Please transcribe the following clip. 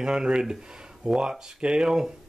300 watt scale.